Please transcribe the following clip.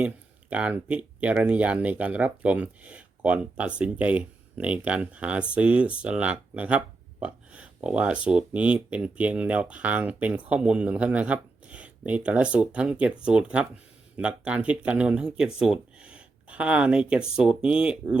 การพิจารณญาณในการรับชม ก่อนตัดสินใจในการหาซื้อสลากนะครับ เพราะว่าสูตรนี้เป็นเพียงแนวทางเป็นข้อมูลหนึ่งเท่านั้นครับ ในแต่ละสูตรทั้ง 7 สูตรครับ หลักการคิดการคำนวณทั้ง 7 สูตร ถ้าใน 7 สูตรนี้